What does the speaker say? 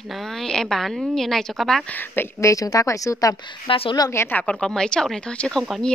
Đấy, em bán như này cho các bác. Vậy về chúng ta có thể sưu tầm. Và số lượng thì em Thảo còn có mấy chậu này thôi chứ không có nhiều.